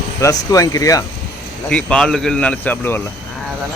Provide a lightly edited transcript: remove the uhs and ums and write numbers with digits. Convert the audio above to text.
Rusk வாங்கிக்கிறியா? Tea பாலுகள் நினச்சி சாப்பிடுவல்ல. அதெல்லாம்.